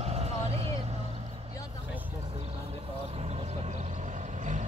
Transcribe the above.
کاره.